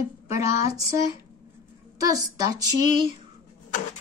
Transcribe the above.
Práce. To stačí.